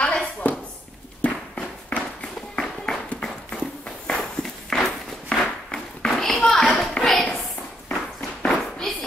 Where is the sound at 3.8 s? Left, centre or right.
Centre.